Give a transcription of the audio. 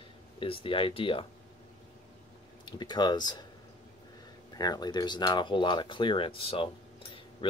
is the idea, because apparently there's not a whole lot of clearance, so.